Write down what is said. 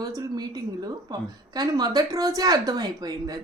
రోజులు మీటింగ్లు, కానీ మొదటి రోజే అర్థమైపోయింది.